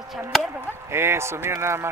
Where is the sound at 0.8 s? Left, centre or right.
Right.